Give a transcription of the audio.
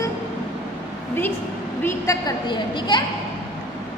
Week तक करती है, ठीक है।